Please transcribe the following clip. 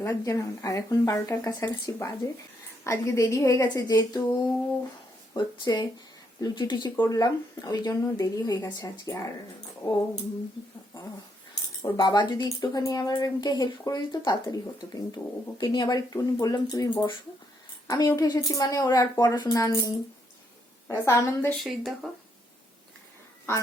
লাগছে না। আর এখন 12টার কাছাকাছি বাজে। আজকে দেরি হয়ে গেছে, যেহেতু হচ্ছে লুচি টুচি করলাম ওই জন্য দেরি হয়ে গেছে আজকে। আর ওর বাবা যদি একটুখানি আবার আমাকে হেল্প করে দিত তাড়াতাড়ি হতো, কিন্তু ওকে নিয়ে আবার একটুখানি বললাম তুমি বসো, আমি উঠে এসেছি, মানে ওর আর পড়াশোনা আর নেই। ব্যাস আনন্দের সহিত দেখো।